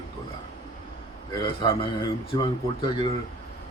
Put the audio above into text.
도다. 내가 사망의 음침한 골짜기를